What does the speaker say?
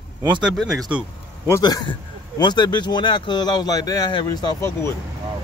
Once that bitch nigga stupid. Once that bitch went out, cuz I was like, damn, I had really stopped fucking with it.